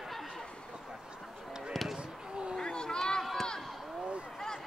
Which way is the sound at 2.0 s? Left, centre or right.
Right.